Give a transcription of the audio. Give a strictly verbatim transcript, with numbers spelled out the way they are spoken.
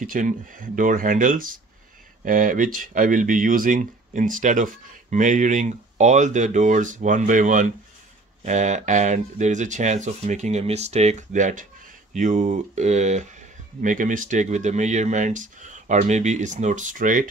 Kitchen door handles, uh, which I will be using instead of measuring all the doors one by one, uh, and there is a chance of making a mistake that you uh, make a mistake with the measurements, or maybe it's not straight.